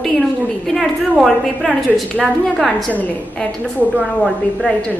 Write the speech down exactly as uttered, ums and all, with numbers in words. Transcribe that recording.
ചെയ്യണം കൂടി. പിന്നെ അടുത്തത് വാൾപേപ്പർ ആണ് ചോദിച്ചിട്ടുള്ളത്. അത് ഞാൻ കാണിച്ചു തന്നില്ലേ, ഏട്ടന്റെ ഫോട്ടോ ആണ് വാൾപേപ്പർ ആയിട്ടുള്ളത്.